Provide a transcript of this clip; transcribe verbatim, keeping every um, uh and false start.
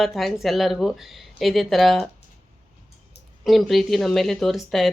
Thanks ಎಲ್ಲರಿಗೂ. ಇದೇ ಥರ ನಿಮ್ಮ ಪ್ರೀತಿ ನಮ್ಮ ಮೇಲೆ ತೋರಿಸ್ತಾ ಇರಿ.